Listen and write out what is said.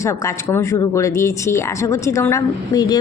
সব কাজকর্ম শুরু করে দিয়েছি। আশা করছি তোমরা ভিডিও।